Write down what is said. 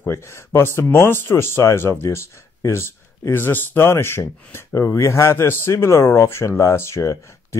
But the monstrous size of this is astonishing. We had a similar eruption last year.